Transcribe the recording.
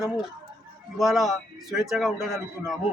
మనము ఇవాళ స్వేచ్ఛగా ఉండగలుగుతున్నాము.